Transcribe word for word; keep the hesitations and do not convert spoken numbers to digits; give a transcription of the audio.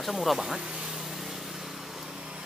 Masa murah banget?